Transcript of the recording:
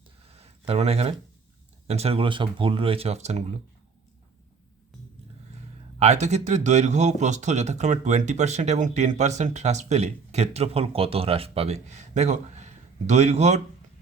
তার মানে এখানে অ্যান্সারগুলো সব ভুল রয়েছে অপশানগুলো। আয়তক্ষেত্রের দৈর্ঘ্য ও প্রস্থ যথাক্রমে 20% এবং 10% হ্রাস পেলে ক্ষেত্রফল কত হ্রাস পাবে? দেখো, দৈর্ঘ্য।